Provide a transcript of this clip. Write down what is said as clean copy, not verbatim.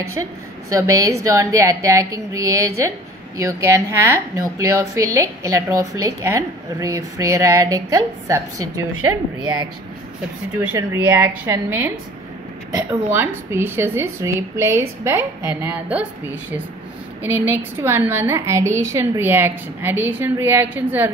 So based on the attacking reagent, you can have nucleophilic, electrophilic and free radical substitution reaction. Substitution reaction means one species is replaced by another species. In the next one, addition reaction. Addition reactions are